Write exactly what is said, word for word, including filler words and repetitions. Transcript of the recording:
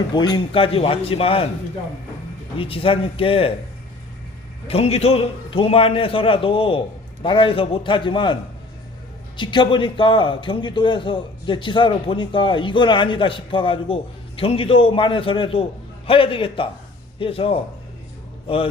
모임까지 왔지만 이 지사님께 경기도 도만에서라도 나라에서 못하지만 지켜보니까 경기도에서 이제 지사를 보니까 이건 아니다 싶어가지고 경기도만에서라도 해야 되겠다 해서 어.